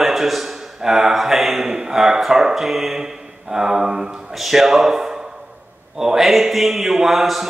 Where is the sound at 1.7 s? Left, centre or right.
Centre.